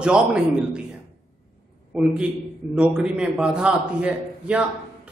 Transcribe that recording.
Job नहीं मिलती है, उनकी नौकरी में बाधा आती है या।